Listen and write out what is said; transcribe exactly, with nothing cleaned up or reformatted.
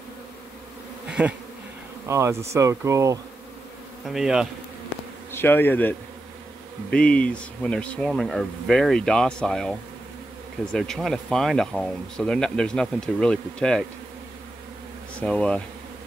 Oh, this is so cool. Let me uh, show you that bees, when they're swarming, are very docile because they're trying to find a home. So they're not, there's nothing to really protect. So uh,